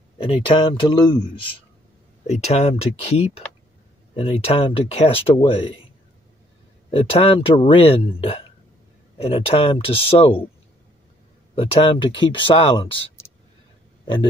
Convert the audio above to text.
and a time to lose, a time to keep and a time to cast away, a time to rend and a time to sow, a time to keep silence and